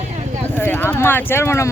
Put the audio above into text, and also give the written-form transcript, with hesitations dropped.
அம்மா சேர்மன்.